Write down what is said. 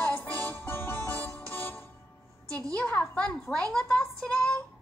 Did you have fun playing with us today?